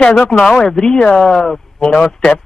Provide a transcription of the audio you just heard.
As of now, every step.